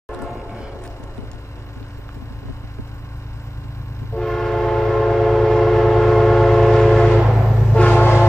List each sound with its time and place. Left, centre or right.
4.1 s train: centre
7.2 s train: centre
7.7 s train: centre